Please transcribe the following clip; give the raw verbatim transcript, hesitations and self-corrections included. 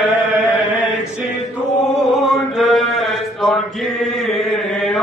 Εξητούντες τον Κύριο.